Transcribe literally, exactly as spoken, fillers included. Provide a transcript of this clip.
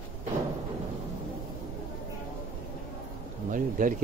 मरी धर के।